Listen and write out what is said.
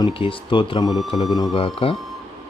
దేవునికి స్తోత్రములు కలుగునుగాక.